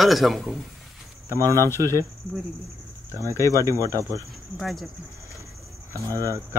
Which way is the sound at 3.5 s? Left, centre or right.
Right.